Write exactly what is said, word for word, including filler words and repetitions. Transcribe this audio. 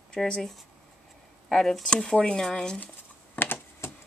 jersey out of two forty-nine.